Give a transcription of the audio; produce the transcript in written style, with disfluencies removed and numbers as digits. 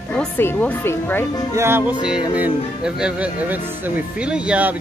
We'll see, right? Yeah, we'll see. I mean, if we feel it, yeah.